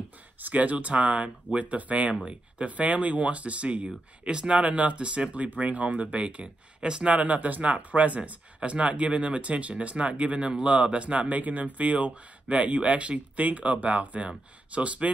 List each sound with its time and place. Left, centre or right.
0.4 s speech: right